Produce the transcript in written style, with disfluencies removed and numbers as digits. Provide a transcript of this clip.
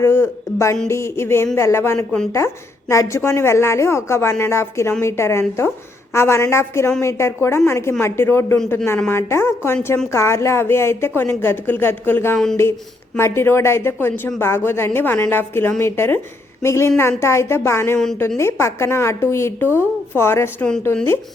బండి ఇవేం వెళ్ళవనుకుంటా, నడుచుకొని వెళ్ళాలి. ఒక 1.5 కిలోమీటర్ ఎంతో. ఆ 1.5 కిలోమీటర్ కూడా మనకి మట్టి రోడ్డు ఉంటుందన్నమాట. కొంచెం కార్లు అవి అయితే కొంచెం గతుకులు గతుకులుగా ఉండి మట్టి రోడ్ అయితే కొంచెం బాగోదండి. 1.5 కిలోమీటర్. మిగిలిందంతా అయితే బాగానే ఉంటుంది. పక్కన అటు ఇటు ఫారెస్ట్ ఉంటుంది.